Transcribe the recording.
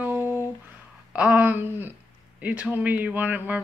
You told me you wanted more.